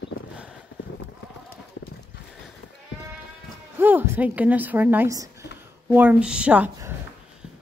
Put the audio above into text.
Oh, thank goodness for a nice warm shop.